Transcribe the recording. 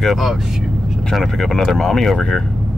Oh shoot. Trying to pick up another mommy over here.